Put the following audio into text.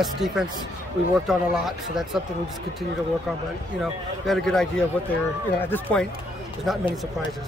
Defense we worked on a lot, so that's something we just continue to work on. But, you know, we had a good idea of what they're, you know, at this point, there's not many surprises.